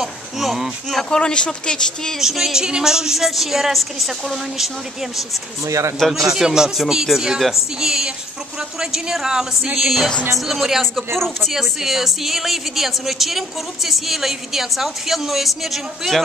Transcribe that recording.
Nu, nu. Acolo nici nu puteai citi Și noi cerem mărunțel ce era scris acolo, noi nici nu vedem ce scris. Nu era Dar ce semnați nu puteți vedea? Să iei Procuratura Generală, să iei, să lămurească corupția, să iei la evidență. Noi cerem corupție să iei la evidență, altfel noi să mergem până